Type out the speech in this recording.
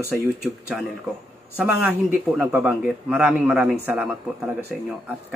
Sa YouTube channel ko. Sa mga hindi po nagbabanggit, maraming maraming salamat po talaga sa inyo at